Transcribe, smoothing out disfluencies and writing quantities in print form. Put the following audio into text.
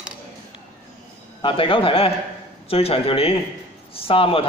嗱，第九題咧，最長條鏈三個。